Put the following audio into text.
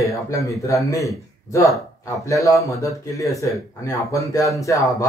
आपल्या मित्रांनी जर आपल्याला मदत केली असेल आणि आपण त्यांचे आभार.